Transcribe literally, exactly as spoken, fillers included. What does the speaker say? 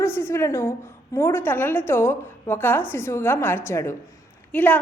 శిశువులను మూడు తలలతో ఒక శిశువుగా మార్చాడు. ఇలా.